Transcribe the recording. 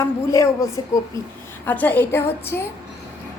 ভুলে, ও বলছে কপি। আচ্ছা, এটা হচ্ছে।